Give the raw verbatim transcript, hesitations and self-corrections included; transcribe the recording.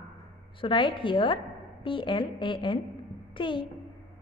So write here P L A N T.